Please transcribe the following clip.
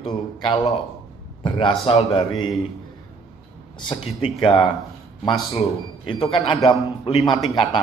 Itu kalau berasal dari segitiga Maslow, itu kan ada 5 tingkatan.